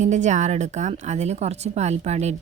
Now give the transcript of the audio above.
ഇതിന്റെ ജാറെടുക്കാം. അതിൽ കുറച്ച് പാൽപ്പാട.